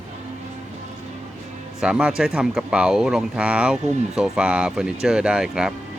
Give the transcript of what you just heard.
สามารถใช้ทำกระเป๋ารองเท้าหุ้มโซฟาเฟอร์นิเจอร์ได้ครับ